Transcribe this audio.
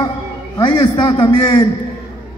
Ahí está también.